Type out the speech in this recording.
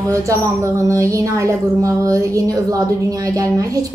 Cavanlığını, yeni ailə qurmağı, yeni övladı dünyaya gəlməyi heç.